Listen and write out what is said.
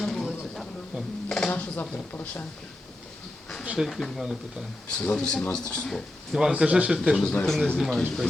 На вулицю, так? Так. Нащо завтра Порошенко? Ще які до мене питання? Післязавтра 17 число. Іван, кажи ще ти, що ти Ніхто не знає, що буде не знімаєш. Київ.